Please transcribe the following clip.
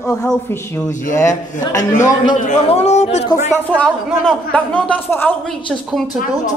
Health issues, yeah. And no, because that's what that's what outreach has come to do, to